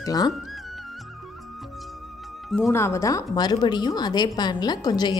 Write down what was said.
மூணாவதாக மறுபடியும் அதே பேனில் கொஞ்சம்